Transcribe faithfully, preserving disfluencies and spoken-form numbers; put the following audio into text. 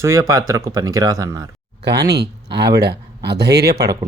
అసూయ పాత్రకు పనికిరాదన్నారు. కానీ ఆవిడ అధైర్యపడకుండా.